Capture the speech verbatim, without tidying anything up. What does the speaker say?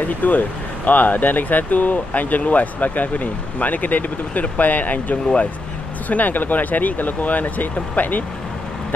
Situ ke. Ah, dan lagi satu Anjung Luas belakang aku ni. Maknanya kedai dia betul-betul depan Anjung Luas. So senang kalau kau nak cari, kalau kau nak cari tempat ni.